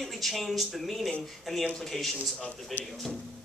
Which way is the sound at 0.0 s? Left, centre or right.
Centre.